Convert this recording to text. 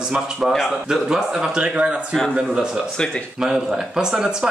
Es macht Spaß. Ja. Du hast einfach direkt Weihnachtsfeeling, wenn du das hörst. Ist richtig. Meine 3. Was ist deine 2?